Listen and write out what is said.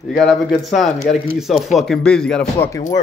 You gotta have a good time. You gotta keep yourself fucking busy. You gotta fucking work.